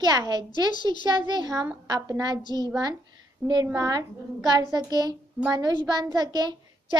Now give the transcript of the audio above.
क्या है? जिस शिक्षा से हम अपना जीवन निर्माण कर सकें, मनुष्य बन सकें।